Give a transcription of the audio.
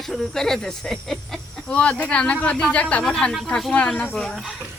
শুরু করে দিছে। ও অর্ধেক রান্না করে দিয়ে যাক, তারপর ঠাকুমা রান্না করবে।